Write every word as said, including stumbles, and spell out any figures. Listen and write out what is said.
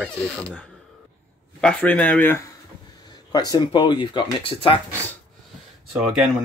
To do from there. Bathroom area, quite simple. You've got mixer taps. So again, when